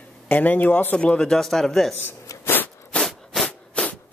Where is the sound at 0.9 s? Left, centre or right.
Left.